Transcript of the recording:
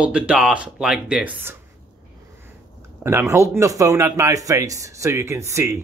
Hold the dart like this. And I'm holding the phone at my face so you can see.